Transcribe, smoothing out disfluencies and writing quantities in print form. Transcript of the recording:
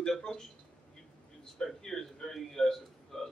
The approach you described here is a very sort of